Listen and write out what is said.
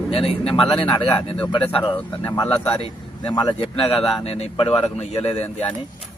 నేను మళ్ళీ నేను అడగా, నేను ఒక్కటేసారి అడుగుతాను. నేను మళ్ళీసారి నేను మళ్ళీ చెప్పినా కదా, నేను ఇప్పటి వరకు నువ్వు ఇయ్యలేదేంది అని.